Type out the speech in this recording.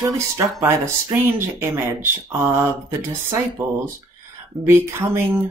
Really struck by the strange image of the disciples becoming